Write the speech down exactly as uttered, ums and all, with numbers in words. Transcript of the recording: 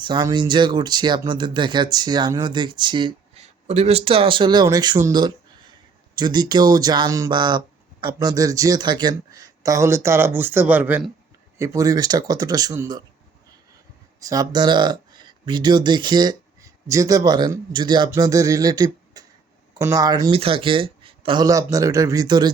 So আমি enjoy করছি, আপনাদের দেখাচ্ছি, আমিও দেখছি। পরিবেশটা আসলে অনেক সুন্দর। যদি কেউ যান বা আপনাদের যেয়ে থাকেন তাহলে তারা বুঝতে পারবেন এই পরিবেশটা কতটা সুন্দর। সো আপনারা ভিডিও দেখে যেতে পারেন। যদি আপনাদের রিলেটিভ কোনো আর্মি থাকে তাহলে আপনারা ওটার ভিতরে।